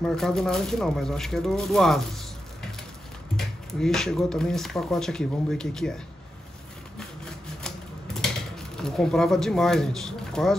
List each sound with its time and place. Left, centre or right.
0.0 s speech: centre
7.0 s typewriter: centre